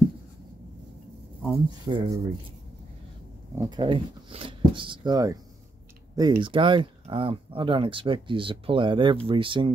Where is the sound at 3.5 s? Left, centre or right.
Centre.